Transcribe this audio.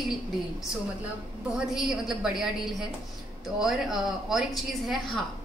Deal. सो मतलब बहुत ही मतलब बढ़िया डील है। तो और एक चीज़ है, हाँ।